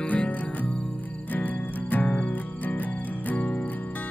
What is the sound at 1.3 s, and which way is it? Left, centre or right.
Music, left.